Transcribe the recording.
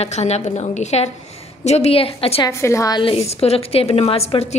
खाना बनाऊंगी। खैर जो भी है अच्छा है, फ़िलहाल इसको रखते हैं, नमाज़ पढ़ती।